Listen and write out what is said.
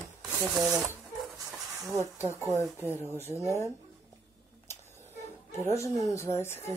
Сегодня у нас вот такое пирожное. Пирожное называется.